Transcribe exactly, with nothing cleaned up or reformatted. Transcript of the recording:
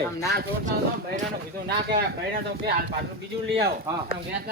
આમ ના છોડતા તો બૈરાનું કીધું ના કહેવાય. બૈરા તો કે હાલ પાછું બીજું લઈ આવો. હા. આમ ગેસ.